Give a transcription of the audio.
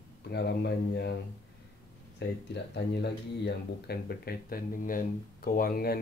Pengalaman yang saya tidak tanya lagi yang bukan berkaitan dengan kewangan.